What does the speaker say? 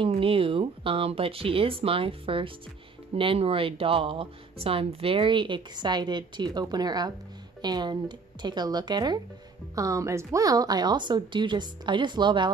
New, but she is my first Nendoroid doll, so I'm very excited to open her up and take a look at her. As well, I also I just love